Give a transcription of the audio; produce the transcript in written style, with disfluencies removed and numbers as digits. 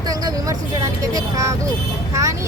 విమర్శించడానికైతే కాదు. కానీ.